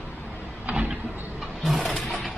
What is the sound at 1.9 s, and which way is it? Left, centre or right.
Music, centre.